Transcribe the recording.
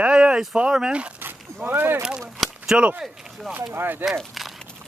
Yeah, it's far, man. Chalo. All right, there.